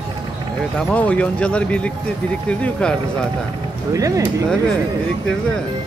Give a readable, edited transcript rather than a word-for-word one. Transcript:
Evet ama o yoncaları biriktirdi yukarıda zaten. Öyle mi? Tabii biriktirdi.